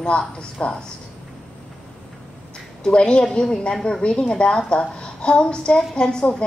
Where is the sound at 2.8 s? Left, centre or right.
Left.